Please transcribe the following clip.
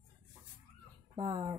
Ba.